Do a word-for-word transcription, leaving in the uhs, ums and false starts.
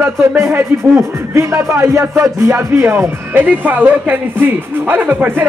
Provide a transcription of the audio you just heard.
Tomei Red Bull, vim da Bahia só de avião. Ele falou que é M C, olha meu parceiro.